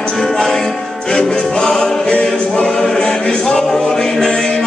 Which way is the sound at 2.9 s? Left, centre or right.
Centre.